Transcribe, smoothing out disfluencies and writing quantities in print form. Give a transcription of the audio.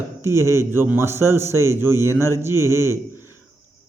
शक्ति है, जो मसल्स है, जो एनर्जी है।